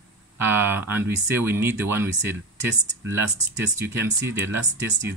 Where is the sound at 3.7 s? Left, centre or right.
Centre.